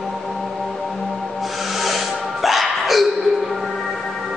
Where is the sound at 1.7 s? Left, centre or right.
Centre.